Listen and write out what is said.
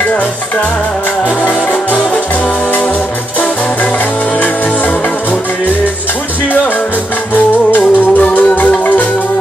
Gastar. Porque solo con escuchar tu voz.